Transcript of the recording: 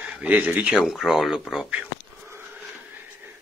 Vedete, lì c'è un crollo proprio.